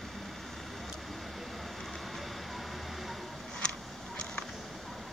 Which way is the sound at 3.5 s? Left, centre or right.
Centre.